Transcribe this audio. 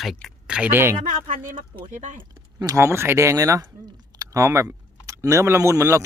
ไข่แดง ทำไมเราไม่เอาพันธุ์นี้มาปลูกที่บ้าน หอมเหมือนไข่แดงเลยเนาะ หอมแบบเนื้อมันละมุนเหมือนเรา